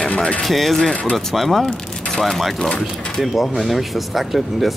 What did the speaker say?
Einmal Käse oder zweimal? Zweimal, glaube ich. Den brauchen wir nämlich fürs Raclette und der ist